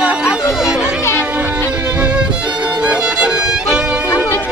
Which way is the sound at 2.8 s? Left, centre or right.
Centre.